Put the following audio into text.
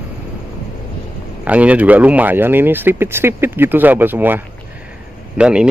Anginnya juga lumayan ini, seripit-seripit gitu sahabat semua. Dan ini